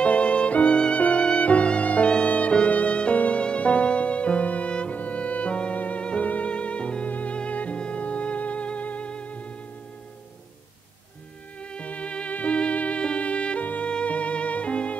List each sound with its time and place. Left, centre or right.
0.0 s music: left
6.0 s violin: left
7.1 s music: left
11.6 s music: left